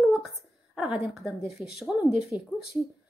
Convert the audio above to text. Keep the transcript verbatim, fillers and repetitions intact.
الوقت، راه غادي نقدر ندير فيه الشغل وندير فيه كلشي.